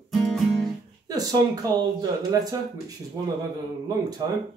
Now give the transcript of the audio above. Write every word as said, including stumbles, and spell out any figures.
There's a song called uh, The Letter, which is one I've had a long time.